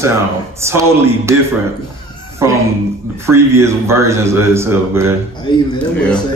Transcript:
Sound totally different from the previous versions of himself, bro. Hey, man, that boy